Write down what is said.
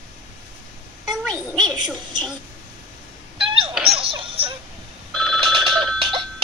N 位以内的数乘以。